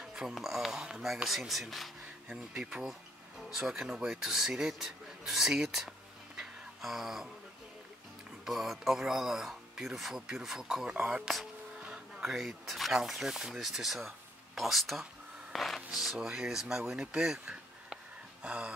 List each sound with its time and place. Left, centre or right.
0.0 s speech: centre
2.2 s speech: centre
6.3 s a sound: centre
8.5 s speech: centre